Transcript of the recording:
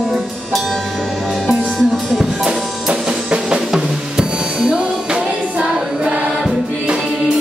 There's no place. No place I would rather be.